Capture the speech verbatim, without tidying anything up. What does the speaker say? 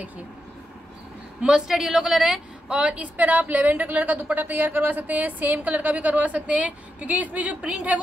देखिए mustard yellow colour है और इस पर आप लेवेंडर कलर का दुपट्टा तैयार करवा सकते हैं, सेम कलर का भी करवा सकते हैं, क्योंकि इसमें जो प्रिंट है वो।